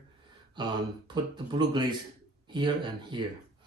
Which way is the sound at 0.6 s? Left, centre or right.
Centre.